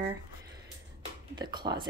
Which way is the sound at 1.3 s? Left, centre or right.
Centre.